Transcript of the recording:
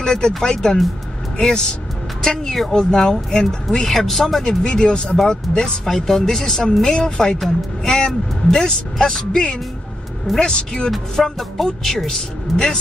Reticulated python is 10-year-old now, and we have so many videos about this python. This is a male python, and this has been rescued from the poachers. This